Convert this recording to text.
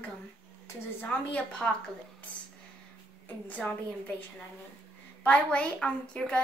Welcome to the zombie apocalypse. And zombie invasion, I mean. By the way, I'm your guy.